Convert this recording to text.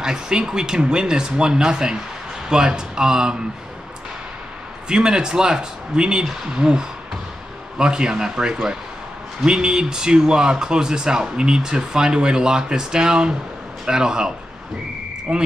I think we can win this 1-0, but few minutes left. We need, ooh, lucky on that breakaway. We need to close this out. We need to find a way to lock this down. That'll help. Only